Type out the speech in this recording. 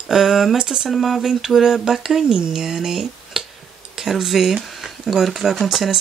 Mas tá sendo uma aventura bacaninha, né? Quero ver agora o que vai acontecer nessa.